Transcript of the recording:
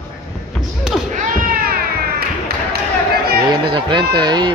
Y en ese frente ahí.